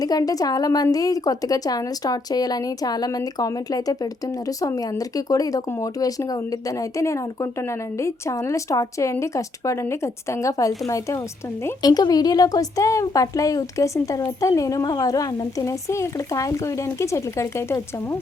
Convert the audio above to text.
ఎందుకంటే చాలా మంది కొత్తగా ఛానల్ స్టార్ట్ చేయాలని చాలా మంది కామెంట్లు అయితే పెడుతున్నారు. సో మీ అందరికీ కూడా ఇది ఒక మోటివేషన్గా ఉండిద్దని అయితే నేను అనుకుంటున్నానండి. ఛానల్ స్టార్ట్ చేయండి, కష్టపడండి, ఖచ్చితంగా ఫలితం అయితే వస్తుంది. ఇంకా వీడియోలోకి వస్తే బట్టలు అవి ఉతికేసిన తర్వాత నేను మా వారు అన్నం తినేసి ఇక్కడ కాయలు కోయడానికి చెట్ల కాడికి అయితే వచ్చాము.